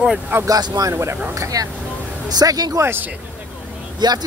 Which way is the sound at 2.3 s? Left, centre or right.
Right.